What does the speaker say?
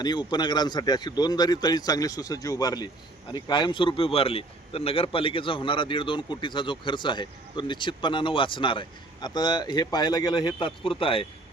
आणि उपनगरांसाठी अशी दोन जरी तळी चांगली सुसज्ज उभारली आणि कायमस्वरूपी उभारली तर नगरपालिकेचा होणारा 1.5-2 कोटीचा जो खर्च आहे तो निश्चितपणानं वाचणार आहे. आता हे पाहायला गेलं, हे तात्पुरतं आहे.